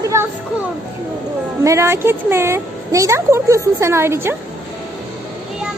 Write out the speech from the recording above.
Biraz korkuyorum. Merak etme. Neyden korkuyorsun sen ayrıca?